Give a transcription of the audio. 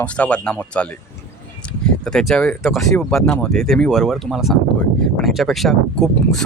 संस्था बदनाम होत चालली. तर त्याच्या तर कशी बदनाम होते ते मी वरवर तुम्हाला सांगतो आहे, पण ह्याच्यापेक्षा खूप.